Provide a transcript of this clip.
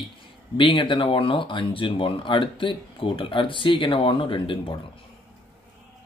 பிங்கிறது என்ன போடணும்? 5ன்னு போடணும். அடுத்து கூட்டல், அடுத்து சிக்கு என்ன போடணும்? 2ன்னு போடணும்.